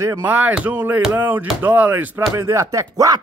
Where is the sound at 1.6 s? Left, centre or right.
Right.